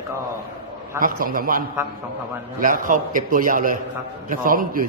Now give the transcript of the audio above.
ก็ พัก2-3 วัน พัก2-3 วันครับ แล้วเขาเก็บตัวยาวเลย ครับ แล้วซ้อมอยู่